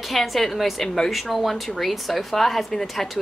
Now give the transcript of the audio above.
I can say that the most emotional one to read so far has been The Tattoo